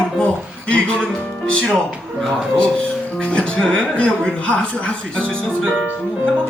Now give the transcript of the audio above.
이거는 싫어. 야, 너 못해. 그냥 할 수 있어. 할 수 있어? 그래, 뭐 해봐.